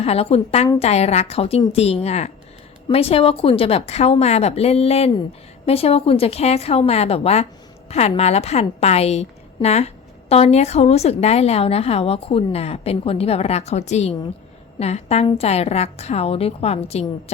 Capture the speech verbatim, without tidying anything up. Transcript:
คะแล้วคุณตั้งใจรักเขาจริงๆอะ่ะ ไม่ใช่ว่าคุณจะแบบเข้ามาแบบเล่นๆ ไม่ใช่ว่าคุณจะแค่เข้ามาแบบว่าผ่านมาแล้วผ่านไปนะ ตอนนี้เขารู้สึกได้แล้วนะคะว่าคุณนะเป็นคนที่แบบรักเขาจริงนะ ตั้งใจรักเขาด้วยความจริงใจ